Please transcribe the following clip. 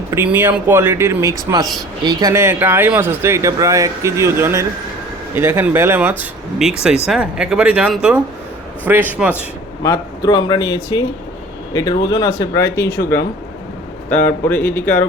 Premium কোয়ালিটির mix মাছ। এইখানে একটা আইড় মাছ আছে, এটা প্রায় 1 কেজি ওজনের। এই দেখেন বেলে মাছ, বিগ সাইজ, হ্যাঁ, একেবারে জানতো ফ্রেশ মাছ মাত্র আমরা নিয়েছি। এটার ওজন আছে প্রায় 300 গ্রাম। তারপরে এদিকে আরও।